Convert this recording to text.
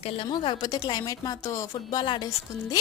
వెళ్ళాము. కాకపోతే క్లైమేట్ మాతో ఫుట్బాల్ ఆడేసుకుంది.